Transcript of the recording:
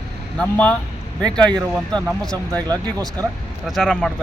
ನಮ್ಮ ಬೇಕಾಗಿರುವಂಥ ನಮ್ಮ ಸಮುದಾಯಗಳ ಹಕ್ಕಿಗೋಸ್ಕರ ಪ್ರಚಾರ ಮಾಡ್ತಾ.